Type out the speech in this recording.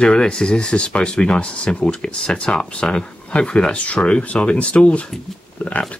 This is supposed to be nice and simple to get set up, so hopefully that's true. So I've installed the